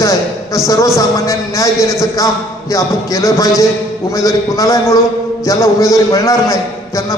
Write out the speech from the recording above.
आहे का सर्वसामान्यांना न्याय देण्याचं काम हे आपण केलं पाहिजे. उमेदवारी कुणालाही मिळू, ज्याला उमेदवारी मिळणार नाही त्यांना.